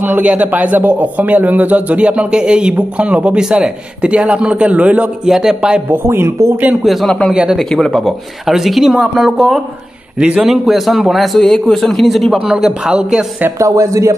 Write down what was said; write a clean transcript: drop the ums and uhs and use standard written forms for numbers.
আপোনালোকে ইয়াতে পাই যাব অসমীয়া লেংগুৱেজত। যদি আপোনালোকে এই ই বুকখন ল'ব বিচাৰে, তেতিয়াহ'লে আপোনালোকে লৈ লওক। ইয়াতে পাই বহু ইম্পৰ্টেণ্ট কুৱেশ্যন আপোনালোকে ইয়াতে দেখিবলৈ পাব। আৰু যিখিনি মই আপোনালোকৰ ৰিজনিং কুৱেশ্যন বনাইছোঁ, এই কুৱেশ্যনখিনি যদি আপোনালোকে ভালকৈ চেপ্টাৰ ৱাইজ যদি।